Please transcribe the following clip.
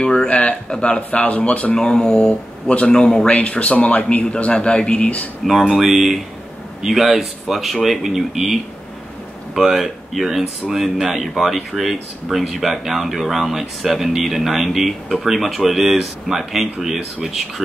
You were at about 1,000. What's a normal range for someone like me who doesn't have diabetes? Normally, you guys fluctuate when you eat, but your insulin that your body creates brings you back down to around like 70 to 90. So pretty much what it is, my pancreas, which